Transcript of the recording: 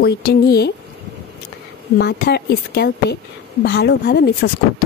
ওইটা নিয়ে মাথার স্ক্যাল্পে ভালোভাবে ম্যাসাজ করতে।